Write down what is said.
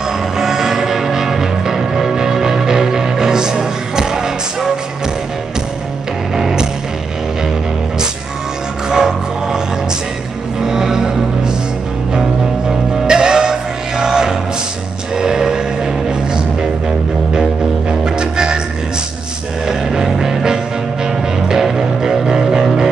Is your heart okay? To the cold corner, take a bus. Every autumn suggests, but the business is.